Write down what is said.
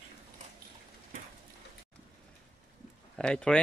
はい、トレ。